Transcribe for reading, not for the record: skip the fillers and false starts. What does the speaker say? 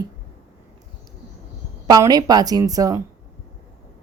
4.75 inch.